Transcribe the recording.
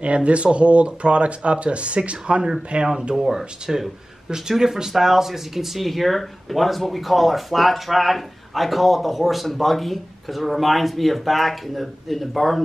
And this will hold products up to 600-pound doors too. There's two different styles, as you can see here. One is what we call our FlatTrak. I call it the horse and buggy because it reminds me of back in the barn.